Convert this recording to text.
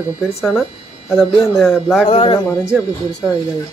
இருக்கும். பெருசானா அது அப்படியே அந்த பிளாக் இதெல்லாம் மறைஞ்சு அப்படியே பெருசாக இதாகிடும்.